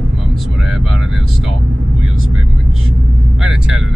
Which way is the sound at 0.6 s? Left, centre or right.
Centre.